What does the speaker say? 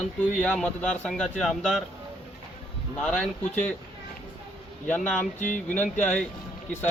परंतु या मतदारसंघाचे आमदार नारायण कुचे यांना आमची विनंती आहे की.